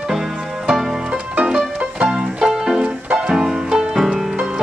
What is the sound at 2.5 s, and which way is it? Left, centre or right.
Organ, centre.